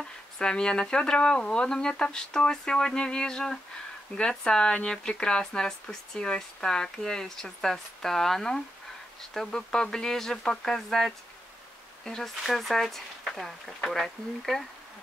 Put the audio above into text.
С вами Яна Федорова. Вон у меня там что сегодня вижу. Гацания прекрасно распустилась. Так, я ее сейчас достану, чтобы поближе показать и рассказать. Так, аккуратненько.